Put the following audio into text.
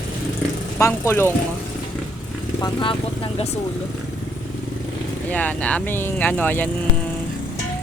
Pangkulong. Panghakot ng gasol. Ayan, aming ano, ayan.